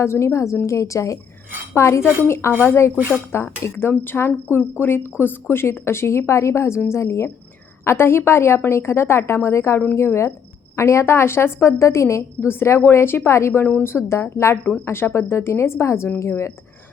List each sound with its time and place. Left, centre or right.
0.0 s a woman's voice: left